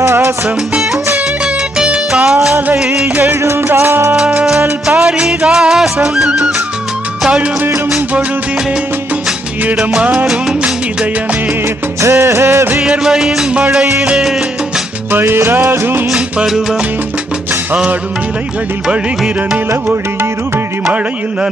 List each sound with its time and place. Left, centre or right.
0.0 s music: right
1.4 s music: centre
3.2 s music: right
4.4 s salsa music: centre
4.9 s music: centre
12.0 s music: right
13.0 s music: centre
15.0 s music: right
18.9 s music: centre
19.9 s music: right
20.8 s music: centre